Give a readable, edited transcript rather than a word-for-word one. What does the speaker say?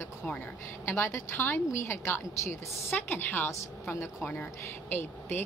The corner. And by the time we had gotten to the second house from the corner, a big